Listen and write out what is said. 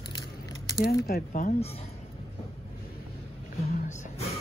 Yan, 5 pounds. Gosh.